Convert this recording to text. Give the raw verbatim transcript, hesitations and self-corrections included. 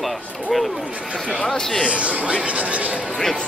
素晴らしい。